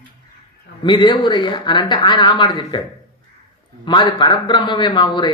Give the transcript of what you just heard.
మీదే ఊరయ్యా అని అంటే ఆయన ఆ మాట చెప్పాడు, మాది పరబ్రహ్మమే మా ఊరయ్యా.